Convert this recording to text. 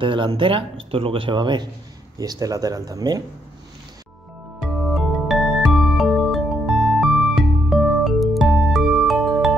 Delantera, esto es lo que se va a ver, y este lateral también.